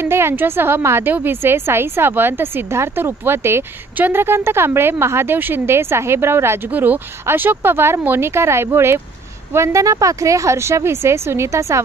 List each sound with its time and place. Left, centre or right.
0.0 s speech: right
6.7 s speech: right